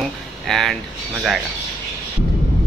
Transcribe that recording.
And मज़ा आएगा।